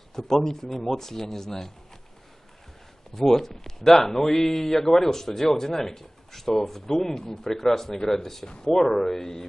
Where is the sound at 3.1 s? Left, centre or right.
Centre.